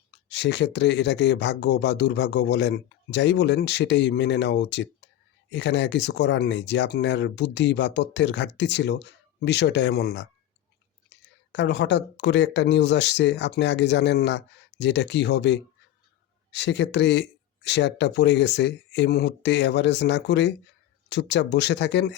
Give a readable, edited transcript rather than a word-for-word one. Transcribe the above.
সেক্ষেত্রে এটাকে ভাগ্য বা দুর্ভাগ্য বলেন, যাই বলেন, সেটাই মেনে নেওয়া উচিত। এখানে কিছু করার নেই যে আপনার বুদ্ধি বা তথ্যের ঘাটতি ছিল, বিষয়টা এমন না। কারণ হঠাৎ করে একটা নিউজ আসছে, আপনি আগে জানেন না যে এটা কী হবে, সেক্ষেত্রে শেয়ারটা পড়ে গেছে। এই মুহূর্তে অ্যাভারেজ না করে চুপচাপ বসে থাকেন।